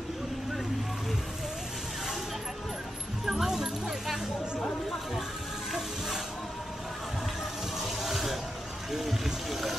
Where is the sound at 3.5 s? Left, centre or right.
Centre.